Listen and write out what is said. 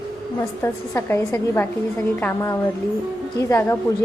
मस्त असं सकाळी सगळी बाकीची सगळी कामं आवरली. जी जागा पूजे.